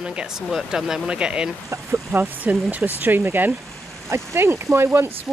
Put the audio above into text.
And get some work done then when I get in. That footpath's turned into a stream again. I think my once